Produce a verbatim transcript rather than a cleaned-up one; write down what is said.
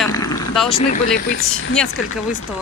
Должны были быть несколько выставок.